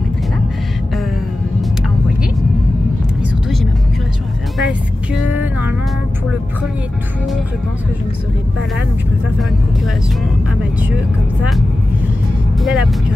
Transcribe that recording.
Mettrai là, à envoyer. Et surtout j'ai ma procuration à faire parce que normalement pour le premier tour je pense que je ne serai pas là, donc je préfère faire une procuration à Mathieu, comme ça il a la procuration.